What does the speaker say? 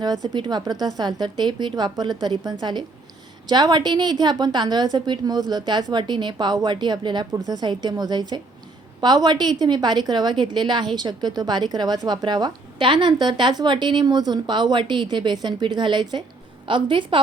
तांदळाचं पीठ वापरत असाल तर ते पीठ वापरलं तरी पण चालेल. ज्या वाटीने इथे आपण तांदळाचं पीठ मोजलं त्याच वाटीने पाव वाटी आपल्याला पुढचं साहित्य मोजायचं आहे. पाव वाटी इथे मी बारीक रवा घेतलेला आहे, शक्यतो बारीक रवाच वापरावा. त्यानंतर त्याच वाटीने मोजून पाव वाटी इथे बेसन पीठ घालायचं आहे. अगदीच पाव.